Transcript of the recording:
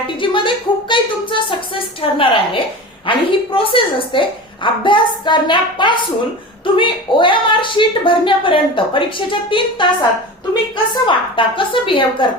स्ट्रॅटेजीमध्ये खूप काही तुमचं सक्सेस ठरणार आहे आणि ही प्रोसेस असते अभ्यास करण्यापासून तुम्ही OMR sheet भरण्यापर्यंत परीक्षेच्या 3 तासात तुम्ही कसं वागता, कसं बिहेव करता.